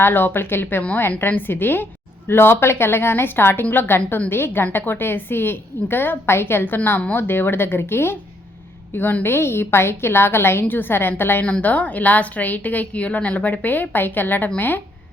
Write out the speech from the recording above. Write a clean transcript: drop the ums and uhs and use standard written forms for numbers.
లోపలికి వెళ్ళిపోయాము. ఎంట్రన్స్ ఇది. లోపలికి వెళ్ళగానే స్టార్టింగ్లో గంట ఉంది. గంట కొట్టేసి ఇంకా పైకి వెళ్తున్నాము దేవుడి దగ్గరికి. ఇగోండి ఈ పైకి ఇలాగ లైన్ చూసారు ఎంత లైన్ ఉందో. ఇలా స్ట్రైట్గా ఈ క్యూలో నిలబడిపోయి పైకి వెళ్ళడమే.